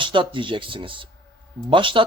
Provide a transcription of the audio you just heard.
Başlat diyeceksiniz. Başlat.